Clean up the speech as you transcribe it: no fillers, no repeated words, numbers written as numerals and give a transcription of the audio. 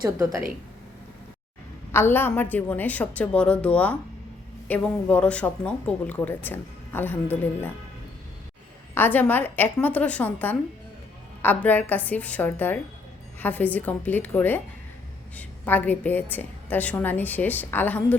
14 তারিখ। আল্লাহ আমার জীবনের সবচেয়ে বড় দোয়া এবং বড় স্বপ্ন কবুল করেছেন, আলহামদুলিল্লাহ। আজ আমার একমাত্র সন্তান আবরার কাসিফ সর্দার হাফেজি কমপ্লিট করে পাগড়ি পেয়েছে, তার শুনানি শেষ, আলহামদুলিল্লাহ।